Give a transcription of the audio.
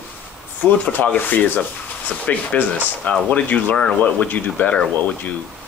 Food photography is a big business. What did you learn? What would you do better? What would you